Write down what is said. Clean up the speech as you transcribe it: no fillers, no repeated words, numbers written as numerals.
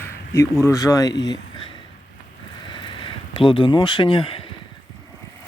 І урожай, і плодоношення.